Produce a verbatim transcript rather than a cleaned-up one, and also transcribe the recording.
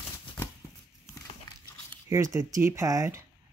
Here's the D-pad.